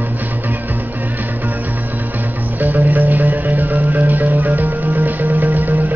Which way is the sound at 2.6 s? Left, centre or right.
Right.